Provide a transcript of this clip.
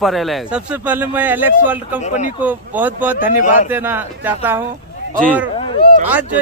सबसे पहले मैं Alex world company को बहुत बहुत धन्यवाद देना चाहता हूँ। और आज जो